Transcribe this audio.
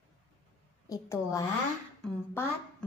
Itulah 4.